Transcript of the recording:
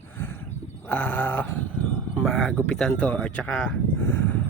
Magupitan to at saka.